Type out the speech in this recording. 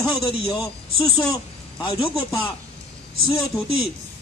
后的理由是说，如果把私有土地。